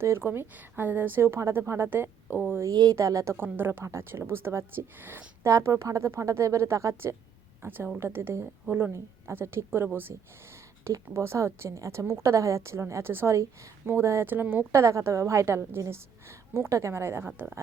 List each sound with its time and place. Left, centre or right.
0.0 s speech: right
2.6 s speech: right
2.9 s a woman's voice: right
3.3 s speech: right
5.4 s a woman's voice: right
7.6 s a woman's voice: right
14.7 s a woman's voice: right